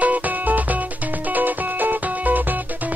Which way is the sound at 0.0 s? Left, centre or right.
Right.